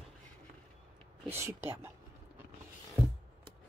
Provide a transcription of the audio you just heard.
C'est superbe.